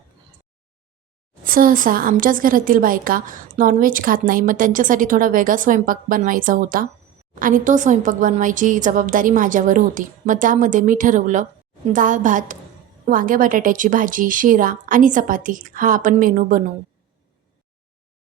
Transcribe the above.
सहसा आमच्याच घरातील बायका नॉनव्हेज खात नाही, मग त्यांच्यासाठी थोडा वेगळा स्वयंपाक बनवायचा होता आणि तो स्वयंपाक बनवायची जबाबदारी माझ्यावर होती. मग त्यामध्ये मी ठरवलं डाळ भात, वांग्या बटाट्याची भाजी, शिरा आणि चपाती हा आपण मेनू बनवू.